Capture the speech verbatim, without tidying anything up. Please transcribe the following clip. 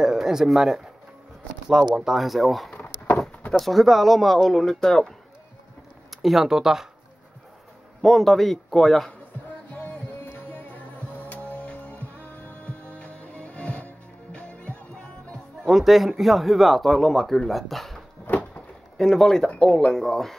Ensimmäinen lauantaihan se on. Tässä on hyvää lomaa ollut nyt jo ihan tuota monta viikkoa ja on tehnyt ihan hyvää toi loma kyllä, että en valita ollenkaan.